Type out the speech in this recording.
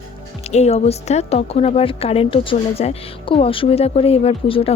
এই অবস্থা, তখন আবার কারেন্টও চলে যায়। খুব অসুবিধা করে এবার পুজোটা।